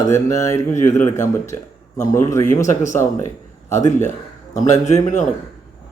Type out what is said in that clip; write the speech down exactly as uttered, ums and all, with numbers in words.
അത് തന്നെ ആയിരിക്കും ജീവിതത്തിൽ എടുക്കാൻ പറ്റുക. നമ്മൾ ഡ്രീം സക്സസ് ആവണ്ടേ? അതില്ല. നമ്മൾ എൻജോയ്മെൻറ്റ് നടക്കും.